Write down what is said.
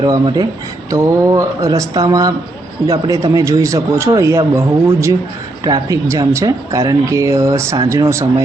કરવા માટે. તો રસ્તામાં આપણે તમે જોઈ શકો છો, અહીંયા બહુ જ ટ્રાફિક જામ છે, કારણ કે સાંજનો સમય.